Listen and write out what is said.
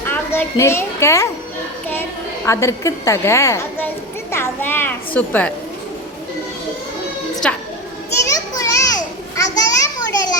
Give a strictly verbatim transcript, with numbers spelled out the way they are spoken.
அகற்று நிற்க அதற்கு தக. அகழ்த்து தக. Super. Start. Thirukkural. அகல முதல.